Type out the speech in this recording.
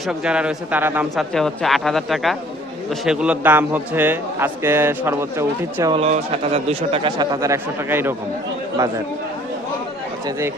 কৃষক যারা রয়েছে তারা দাম চাচ্ছে হচ্ছে 8,000 টাকা। তো সেগুলোর দাম হচ্ছে আজকে সর্বোচ্চ উঠেছে হলো 7,200 টাকা, 7,100 টাকা এরকম বাজার। আচ্ছা, যে।